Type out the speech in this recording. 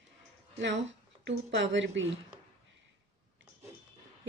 Now 2 power b.